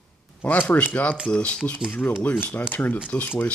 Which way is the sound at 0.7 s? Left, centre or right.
Left.